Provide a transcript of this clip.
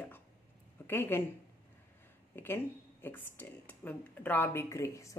Okay, you can extend, draw a big ray. So